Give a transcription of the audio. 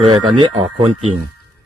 เลยตอนนี้ออกโคนกิ่ง